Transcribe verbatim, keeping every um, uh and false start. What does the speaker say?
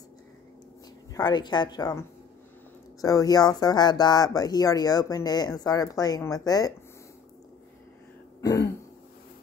Try to catch them. So he also had that, but he already opened it and started playing with it.